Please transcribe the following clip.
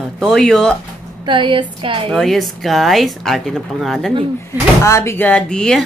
Toyo. Toyo Sky. Toyo Skies. Arte ng pangalan eh. Abigadi.